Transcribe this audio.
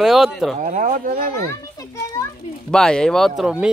Otro. Agarra otro, nene. Vaya, ahí va otro.